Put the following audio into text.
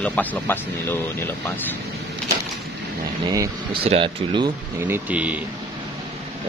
Lepas-lepas ini loh, ini lepas. Nah, ini istirahat dulu. Ini di.